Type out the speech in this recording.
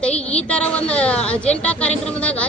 ಈ ಥರ ಒಂದು ಅಜೆಂಟಾ ಕಾರ್ಯಕ್ರಮದಾಗ.